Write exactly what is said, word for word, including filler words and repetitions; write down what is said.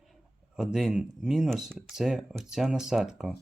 Один мінус — це оця насадка.